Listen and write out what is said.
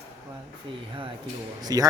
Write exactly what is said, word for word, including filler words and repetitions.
ประมาณสี่ห้ากิโล สี่ห้า